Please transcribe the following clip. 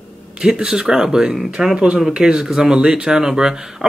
Hit the subscribe button. Turn on post notifications because I'm a lit channel, bro.